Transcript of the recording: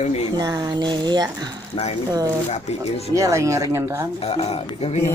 Nah, nih ya. Nah, ini kita rapiin semua. Iya, lagi ngeringin rambut. Dikeringin.